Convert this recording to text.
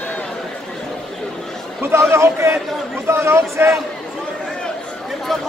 Put down the hook in. Put down the hooks in.